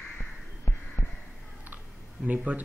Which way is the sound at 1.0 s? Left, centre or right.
Left.